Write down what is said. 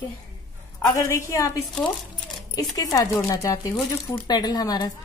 अगर देखिए आप इसको इसके साथ जोड़ना चाहते हो, जो फुट पेडल हमारा।